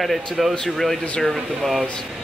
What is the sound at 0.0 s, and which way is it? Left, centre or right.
Speech, centre.